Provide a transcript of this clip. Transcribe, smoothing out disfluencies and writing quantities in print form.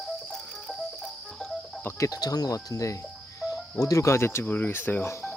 마켓 도착한 것 같은데 어디로 가야 될지 모르겠어요.